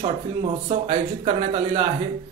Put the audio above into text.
Short film महोत्सव आयोजित करण्यात आलेला आहे.